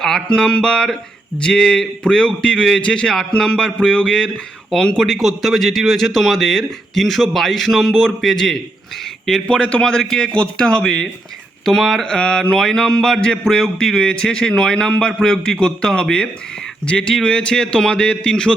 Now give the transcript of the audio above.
8 number যে প্রয়োগটি রয়েছে, সেই 8 নাম্বার প্রয়োগের অঙ্কটি করতে হবে, যেটি রয়েছে তোমাদের 322 নম্বর পেজে। এরপরে তোমাদেরকে করতে হবে তোমার 9 নম্বর যে প্রয়োগটি রয়েছে, সেই 9 নম্বর প্রয়োগটি করতে হবে, যেটি রয়েছে তোমাদের 300।